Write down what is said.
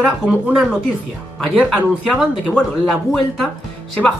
Era como una noticia. Ayer anunciaban de que, bueno, la Vuelta se va a